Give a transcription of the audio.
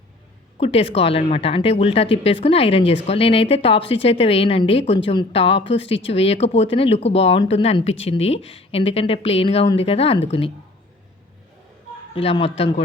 కుట్టేసుకోవాలన్నమాట. అంటే ఉల్టా తిప్పేసుకుని ఐరన్ చేసుకోవాలి. నేనైతే టాప్ స్టిచ్ అయితే వేయనండి. కొంచెం టాప్ స్టిచ్ వేయకపోతేనే లుక్ బాగుంటుంది అనిపించింది. ఎందుకంటే ప్లెయిన్గా ఉంది కదా అందుకుని. ఇలా మొత్తం కూడా.